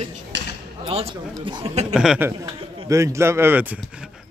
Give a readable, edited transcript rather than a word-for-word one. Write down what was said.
Denklem evet.